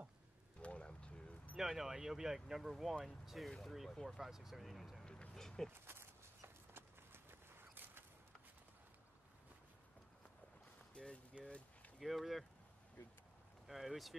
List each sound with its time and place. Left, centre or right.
0.6 s a sound: left
1.6 s speech: centre
5.0 s vehicle: centre
5.7 s walk: right
11.0 s a sound: left
11.3 s speech: right
12.0 s speech: centre
13.7 s speech: centre